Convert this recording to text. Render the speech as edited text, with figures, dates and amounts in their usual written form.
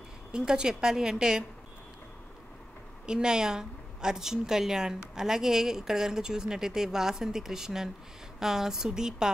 ఇంకా చెప్పాలి అంటే ఇన్నయ్య, అర్జున్ కళ్యాణ్, అలాగే ఇక్కడ కనుక చూసినట్టయితే వాసంతి కృష్ణన్, సుదీప.